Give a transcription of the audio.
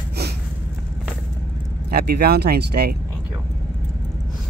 Happy Valentine's Day. Thank you.